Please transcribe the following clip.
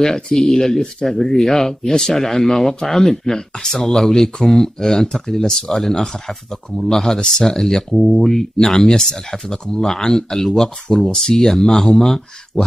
يأتي إلى الإفتاء في الرياض يسأل عن ما وقع منه. نعم. أحسن الله إليكم. أنتقل إلى سؤال آخر حفظكم الله. هذا السائل يقول، نعم، يسأل حفظكم الله عن الوقف والوصية، ما هما؟